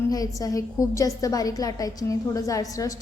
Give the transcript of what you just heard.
घ्यायचं आहे. खूप जास्त बारीक लाटायची नाही, थोडं जाडसरच.